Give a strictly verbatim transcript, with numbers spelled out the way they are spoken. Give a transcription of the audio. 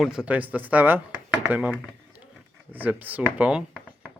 To jest ta stara. Tutaj mam zepsutą.